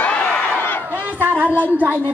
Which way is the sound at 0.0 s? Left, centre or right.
Left.